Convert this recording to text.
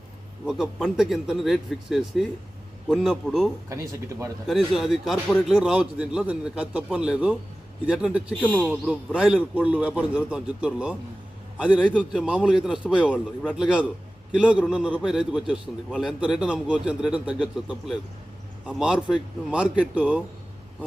ఒక పంటకి ఎంత రేట్ ఫిక్స్ చేసి కొన్నప్పుడు కనీస గిట్టుబాటు ధర. కనీసం అది కార్పొరేట్లు కూడా రావచ్చు దీంట్లో, దాన్ని కాదు తప్పని లేదు. ఇది ఎట్లంటే చికెన్ ఇప్పుడు బ్రాయిలర్ కోళ్ళు వ్యాపారం జరుగుతాం చిత్తూరులో, అది రైతులు మామూలుగా అయితే నష్టపోయేవాళ్ళు. ఇప్పుడు అట్లా కాదు, కిలోకి 2.5 రూపాయలు రైతుకు వచ్చేస్తుంది. వాళ్ళు ఎంత రేటు అమ్ముకోవచ్చు, ఎంత రేటు తగ్గచ్చు, తప్పులేదు. ఆ మార్కెట్.